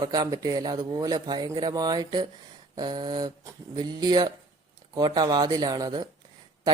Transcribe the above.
തുറക്കാൻ പറ്റുകയില്ല. അതുപോലെ ഭയങ്കരമായിട്ട് വലിയ കോട്ടവാതിലാണത്.